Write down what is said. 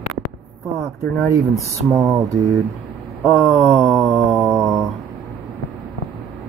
Fuck, they're not even small, dude. Oh.